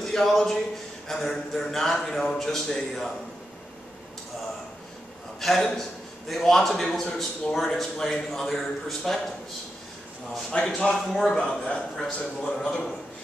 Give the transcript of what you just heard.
Theology, and they're not, you know, just a pedant. They ought to be able to explore and explain other perspectives. I could talk more about that, perhaps I will in another one.